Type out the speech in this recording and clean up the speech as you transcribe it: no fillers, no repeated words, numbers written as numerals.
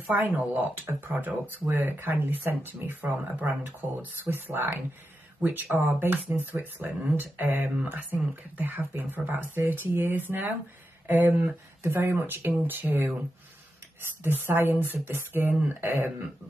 Final lot of products were kindly sent to me from a brand called Swissline, which are based in Switzerland. I think they have been for about 30 years now. They're very much into the science of the skin.